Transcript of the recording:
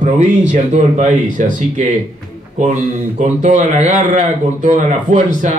Provincia, en todo el país. Así que con toda la garra, con toda la fuerza.